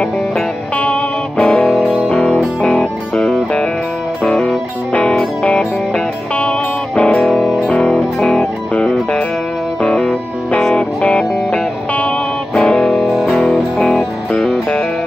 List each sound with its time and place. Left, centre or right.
1.4 s music: centre
7.0 s music: centre
7.9 s music: centre